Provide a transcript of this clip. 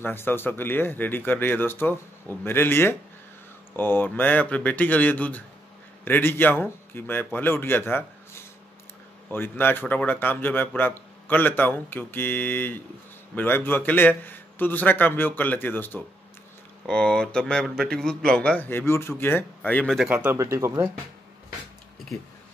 नाश्ता वास्ता के लिए रेडी कर रही है दोस्तों, वो मेरे लिए, और मैं अपने बेटी के लिए दूध रेडी किया हूँ कि मैं पहले उठ गया था और इतना छोटा मोटा काम जो मैं पूरा कर लेता हूँ, क्योंकि मेरी वाइफ जो अकेले है तो दूसरा काम भी वो कर लेती है दोस्तों। और तब मैं अपनी बेटी को दूध पिलाऊंगा, ये भी उठ चुकी है। आइए मैं दिखाता हूँ बेटी को अपने। देखिए।